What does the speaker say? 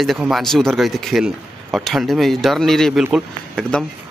देखो मानसी उधर गई थी खेलने और ठंडे में डर नहीं रही बिल्कुल एकदम।